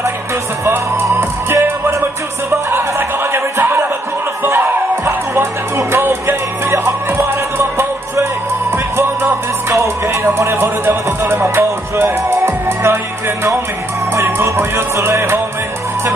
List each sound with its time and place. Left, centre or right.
1.1 s music: right
8.9 s music: right